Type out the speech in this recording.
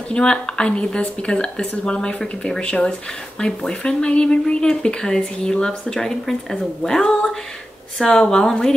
You know what? I need this because this is one of my freaking favorite shows. My boyfriend might even read it because he loves The Dragon Prince as well. So while I'm waiting,